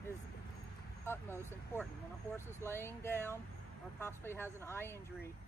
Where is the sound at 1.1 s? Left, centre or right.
Centre.